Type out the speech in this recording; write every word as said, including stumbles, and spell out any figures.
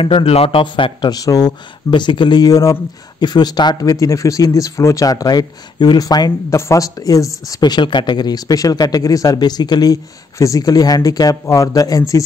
On lot of factors. So basically, you know, if you start with, you know, if you see in this flow chart, right, you will find the first is special category. Special categories are basically physically handicapped or the N C.